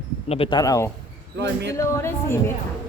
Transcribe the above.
เราไปตัดเอา 100 เมตร กิโลได้4 เม็ดค่ะ